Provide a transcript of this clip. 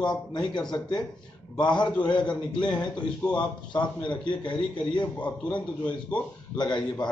आप नहीं कर सकते, बाहर जो है अगर निकले हैं तो इसको आप साथ में रखिए, कैरी करिए और तुरंत जो है इसको लगाइए बाहर।